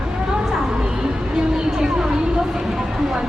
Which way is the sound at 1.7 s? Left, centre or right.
Right.